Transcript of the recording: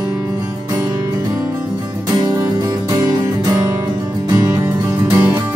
(no speech)